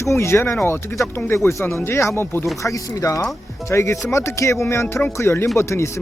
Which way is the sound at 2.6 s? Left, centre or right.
Left.